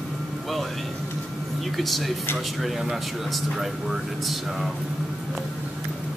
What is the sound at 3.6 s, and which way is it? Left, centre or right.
Speech, centre.